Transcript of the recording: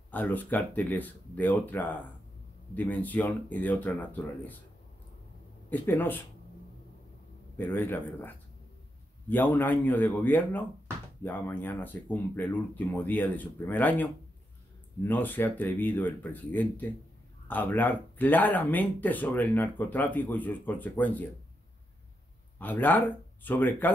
A los cárteles de otra dimensión y de otra naturaleza. Es penoso, pero es la verdad. Ya un año de gobierno, ya mañana se cumple el último día de su primer año, no se ha atrevido el presidente a hablar claramente sobre el narcotráfico y sus consecuencias. Hablar sobre cada